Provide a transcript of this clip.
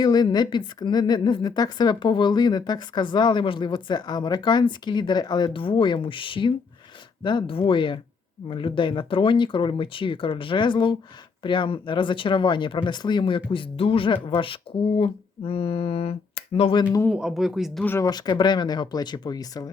Не так себе повели, не так сказали, можливо, це американські лідери, але двоє мужчин, да, двоє людей на троні, король мечів і король жезлов, прям розочарування, пронесли йому якусь дуже важку новину або якесь дуже важке бремя на його плечі повісили.